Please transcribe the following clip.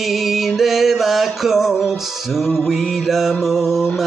Des vacances, oui, la mort.